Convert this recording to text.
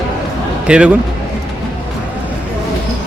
খেয়ে দেখুন।